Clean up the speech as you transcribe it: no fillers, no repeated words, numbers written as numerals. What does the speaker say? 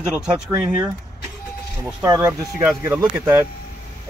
Digital touchscreen here, and we'll start her up just so you guys get a look at that.